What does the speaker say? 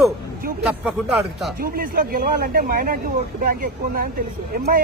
తప్పకుండా అడుగుతా. జూబ్లీహిల్స్ లో గెలవాలంటే మైనార్టీ ఓట్లు బ్యాంక్ ఎక్కువ ఉందని తెలుసు. ఎంఐ.